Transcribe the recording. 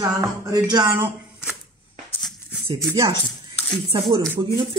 Reggiano. Se vi piace il sapore un pochino più